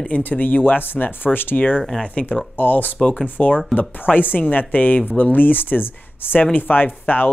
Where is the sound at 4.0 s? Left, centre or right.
Left.